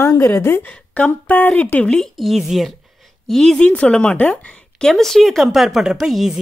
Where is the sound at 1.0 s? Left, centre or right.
Left.